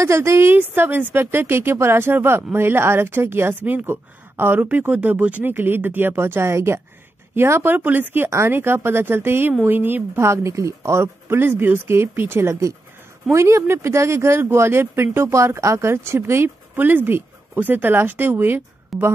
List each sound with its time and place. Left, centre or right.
0.0 s speech: right
0.6 s speech: right
7.7 s speech: right
8.3 s speech: right
10.2 s speech: right